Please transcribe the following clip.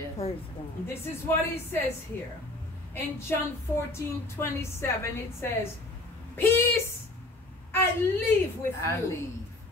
Praise God. This is what he says here. In John 14:27, it says, "Peace I leave with you.